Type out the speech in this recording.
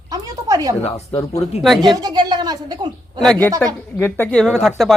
আমিও তো পারি। রাস্তার উপরে কি না, গেট লাগানো আছে দেখুন। না, গেটটা কি এভাবে থাকতে পারে?